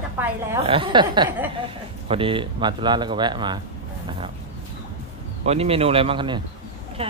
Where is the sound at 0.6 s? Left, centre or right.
Centre.